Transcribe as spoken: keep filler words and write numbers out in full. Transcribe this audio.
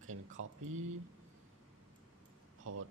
Can copy port.